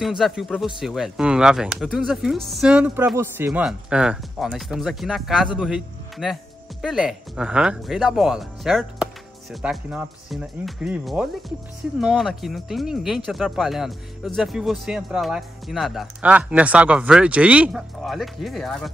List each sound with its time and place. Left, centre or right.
0.0 s a man's voice: centre